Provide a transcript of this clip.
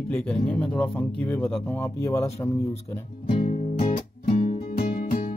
Play करेंगे। मैं थोड़ा फंकी वे बताता हूँ, आप ये वाला स्ट्रमिंग यूज़ करें।